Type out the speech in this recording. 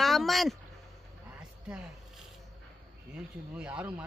ಅಮ್ಮನ್. ಅಷ್ಟೇ. ಏನ್ ಚಿನ್ನು, ಯಾರು?